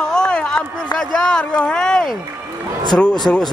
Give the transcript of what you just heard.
Oi, hampir saja Ryohei. Seru, seru.